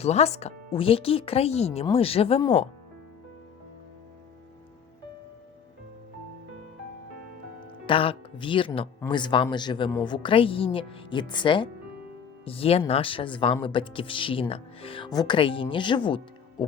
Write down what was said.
Ласка, у якій країні ми живемо? Так, вірно, ми з вами живемо в Україні, і це є наша з вами батьківщина. В Україні живуть.